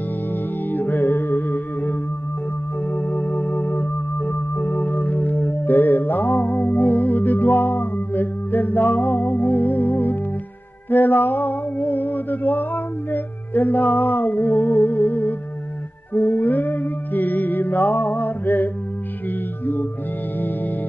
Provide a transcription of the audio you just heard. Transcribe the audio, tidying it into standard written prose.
Te laud, Doamne, te laud, te laud, Doamne, te laud, cu închinare și iubire.